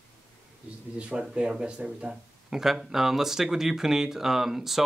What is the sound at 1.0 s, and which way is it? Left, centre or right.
Speech, right.